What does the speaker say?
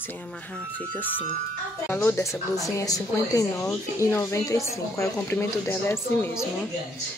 Sem amarrar, fica assim. O valor dessa blusinha é R$ 59,95. Aí o comprimento dela é assim mesmo, ó.